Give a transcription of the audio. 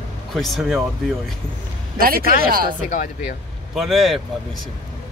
Koji sam ja odbio. Da li ti je žao? Što si ga odbio? Pa ne, pa mislim.